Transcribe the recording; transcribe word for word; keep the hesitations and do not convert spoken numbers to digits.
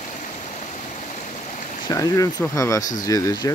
Kəngürüm çox həvəssiz gedir.